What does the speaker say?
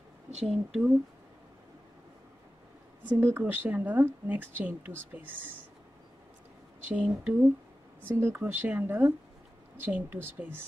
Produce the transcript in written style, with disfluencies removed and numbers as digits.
Chain 2, single crochet under next chain 2 space, chain 2, single crochet under chain 2 space.